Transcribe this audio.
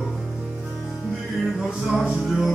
দীর্ঘশ্বাস।